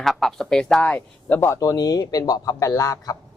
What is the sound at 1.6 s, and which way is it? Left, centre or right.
A man's voice, left.